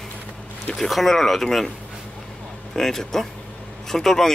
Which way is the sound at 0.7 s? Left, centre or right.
Centre.